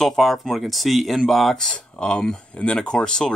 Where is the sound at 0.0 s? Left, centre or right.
Centre.